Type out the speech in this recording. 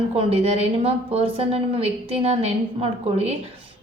ಅಂದ್ಕೊಂಡಿದ್ದಾರೆ. ನಿಮ್ಮ ಪರ್ಸನ್ನ, ನಿಮ್ಮ ವ್ಯಕ್ತಿನ ನೆನ್ಪು ಮಾಡ್ಕೊಳ್ಳಿ.